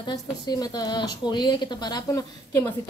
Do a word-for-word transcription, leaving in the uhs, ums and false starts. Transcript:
Κατάσταση με τα σχολεία και τα παράπονα και μαθητών.